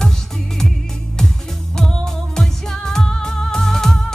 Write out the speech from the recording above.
Завжди, любов моя.